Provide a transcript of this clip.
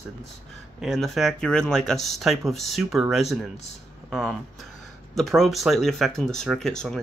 And the fact you're in like a type of super resonance. The probe slightly affecting the circuit, so I'm going